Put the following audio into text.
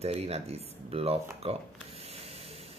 Di sblocco.